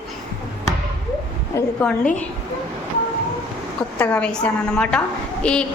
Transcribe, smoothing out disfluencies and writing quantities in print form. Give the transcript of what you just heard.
ఇదిగోండి, కొత్తగా వేసాను అనమాట. ఈ.